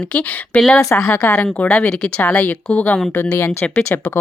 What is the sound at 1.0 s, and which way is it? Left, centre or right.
Speech, left.